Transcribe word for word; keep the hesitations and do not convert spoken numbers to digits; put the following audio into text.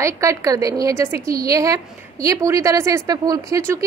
Cut कर देनी है। जैसे कि ये है, ये पूरी तरह से इस पर फूल खिल चुकी।